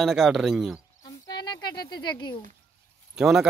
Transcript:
ना काट रही हो? हम पे ना कटते जगी हूँ। क्यों ना?